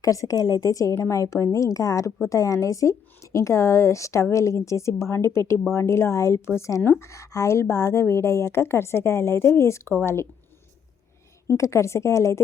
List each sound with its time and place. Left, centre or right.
0.0 s a woman's voice: left
11.4 s a woman's voice: left